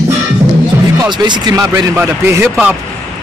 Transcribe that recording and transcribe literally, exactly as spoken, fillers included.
Hip hop is basically my bread and butter. Hip hop.